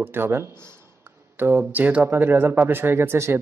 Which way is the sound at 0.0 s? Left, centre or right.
Right.